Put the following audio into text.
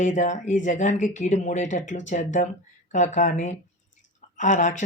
లేదా ఈ జగానికి కీడు మూడేటట్లు చేద్దాం. కానీ ఆ రాక్ష.